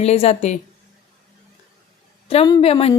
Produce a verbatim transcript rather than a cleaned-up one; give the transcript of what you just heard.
जाते. त्रंब्य.